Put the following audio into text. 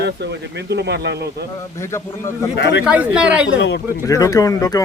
म्हणजे मेंदूला मार लागला होता. भेजा पूर्ण. इथून काहीच नाही राहिलं. म्हणजे डोक्यावरून.